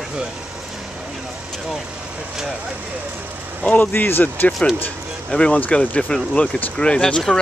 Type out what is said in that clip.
All of these are different. Everyone's got a different look. It's great. That's correct.